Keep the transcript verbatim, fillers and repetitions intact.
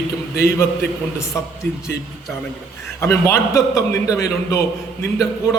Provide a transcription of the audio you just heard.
ദൈവത്തെ കൊണ്ട് സത്യം ചെയ്യിപ്പിച്ചാണെങ്കിലും. ആമേൻ. വാഗ്ദത്തം നിന്റെ മേലുണ്ടോ? നിന്റെ കൂടെ.